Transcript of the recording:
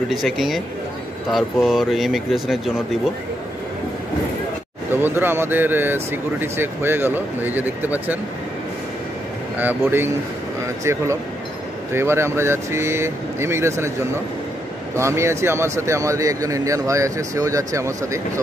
Security চেকিংয়ে, তারপর ইমিগ্রেশনের জন্য দিব। তো বন্ধুরা, আমাদের সিকিউরিটি চেক হয়ে গেল। এই যে দেখতে পাচ্ছেন, বোর্ডিং চেক হলো। তো এবারে আমরা যাচ্ছি ইমিগ্রেশনের জন্য। তো আমি আছি, আমার সাথে আমাদের একজন ইন্ডিয়ান ভাই আছে, সেও যাচ্ছে আমার সাথে। তো।